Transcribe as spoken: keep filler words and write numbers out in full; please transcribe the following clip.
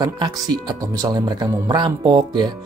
Aksi atau misalnya mereka mau merampok ya.